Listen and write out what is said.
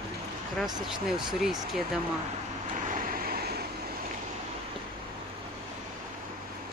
Красочные уссурийские дома.